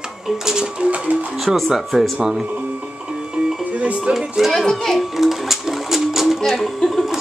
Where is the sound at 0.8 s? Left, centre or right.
Right.